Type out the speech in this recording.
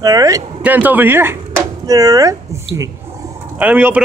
All right, dent over here. All right. All right, let me open